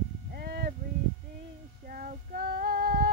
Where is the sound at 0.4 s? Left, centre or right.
Right.